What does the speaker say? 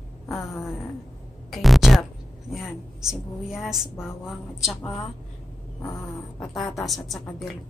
Ketchup. Ayan, sibuyas, bawang, at saka patatas at saka bell.